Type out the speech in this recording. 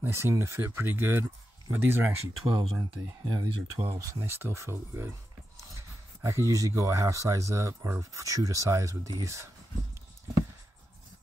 They seem to fit pretty good. But these are actually 12s, aren't they? Yeah, these are 12s, and they still feel good. I could usually go a half size up or shoot a size with these.